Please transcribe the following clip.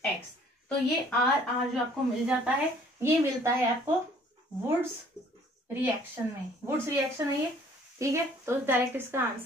X। तो ये RR जो आपको मिल जाता है, ये मिलता है आपको वुड्स रिएक्शन में, वुड्स रिएक्शन है ये, ठीक है। तो डायरेक्ट इसका आंसर।